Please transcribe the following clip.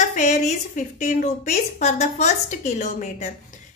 Fare is 15 rupees for the first kilometer.